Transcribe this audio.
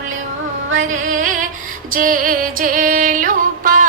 జేజేలు.